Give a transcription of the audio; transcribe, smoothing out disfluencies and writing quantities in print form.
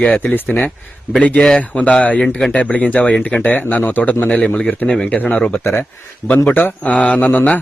ತಿಳಿಸ್ತೀನಿ. ಬೆಳಿಗ್ಗೆ ಒಂದು 8 ಗಂಟೆ, ಬೆಳಗಿನ ಜಾವ 8 ಗಂಟೆ ನಾನು ತೋಟದ ಮನೆಯಲ್ಲಿ ಮಲಗಿರ್ತೀನಿ. ವೆಂಕಟೇಶಣ್ಣವರು ಬರ್ತಾರೆ. ಬಂದ್ಬಿಟ್ಟು ನನ್ನನ್ನು.